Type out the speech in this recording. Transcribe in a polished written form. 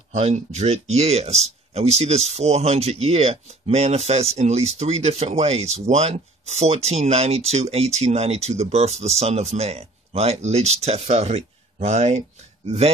400 years. And we see this 400 year manifest in at least three different ways. One, 1492, 1892, the birth of the Son of Man, right? Lij Teferi, right? Then